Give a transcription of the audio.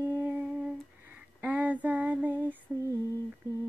As I lay sleeping.